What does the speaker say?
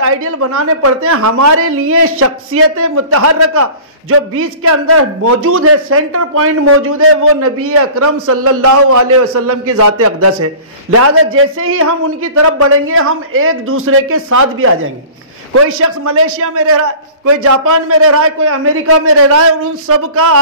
Ideal बनाने पड़ते हैं। हमारे लिए शख्सियत मुतहर्रिका जो बीच के अंदर मौजूद है, सेंटर पॉइंट मौजूद है, वो नबी अकरम सल्लल्लाहु अलैहि वसल्लम की ज़ात अक़दस है। लिहाजा जैसे ही हम उनकी तरफ बढ़ेंगे, हम एक दूसरे के साथ भी आ जाएंगे। कोई शख्स मलेशिया में रह रहा है, कोई जापान में रह रहा है, कोई अमेरिका में रह रहा है, और उन सब का।